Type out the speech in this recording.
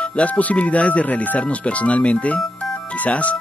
Las posibilidades de realizarnos personalmente, quizás.